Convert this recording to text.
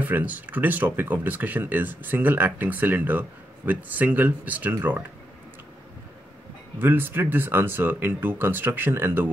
Friends, today's topic of discussion is single acting cylinder with single piston rod. We'll split this answer into construction and the